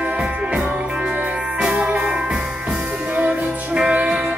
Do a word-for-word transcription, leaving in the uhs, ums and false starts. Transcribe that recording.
Lonely song, you're the train.